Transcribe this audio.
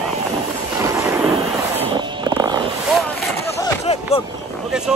Oh, I'm for the trip. Look. Okay, so.